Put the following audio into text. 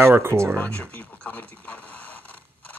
Power chord. It's a bunch of people coming together.